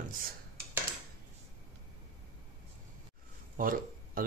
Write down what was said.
और।